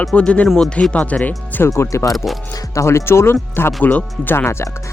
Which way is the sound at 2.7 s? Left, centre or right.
Left.